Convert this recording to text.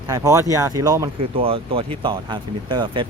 ใช่ เพราะว่า TR0 มันคือตัวที่ต่อ transmitter set.